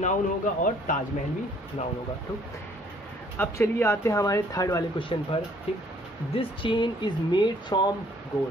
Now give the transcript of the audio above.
Noun होगा और ताजमहल भी नाउन होगा। तो अब चलिए आते हैं हमारे थर्ड वाले क्वेश्चन पर, ठीक। This chain is made from gold.